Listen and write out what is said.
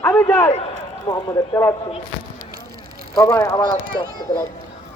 আমি যাই মোহাম্মদের তেলাওয়াত শুনি। সবাই আবার আস্তে আস্তে তেলাওয়াত।